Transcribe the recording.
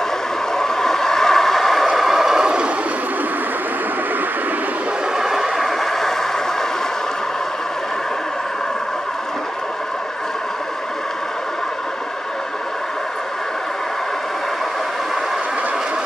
(no speech)